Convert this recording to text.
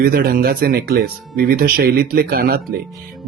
विविध ढंगाचे नेकलेस, विविध शैलीतले कानातले.